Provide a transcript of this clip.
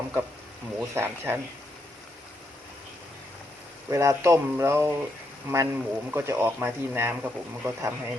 กับหมูสามชั้น เวลาต้มแล้วมันหมูมันก็จะออกมาที่น้ำครับผมมันก็ทำให้